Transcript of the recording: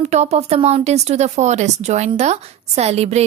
Top of the mountains to the forest joined the celebration.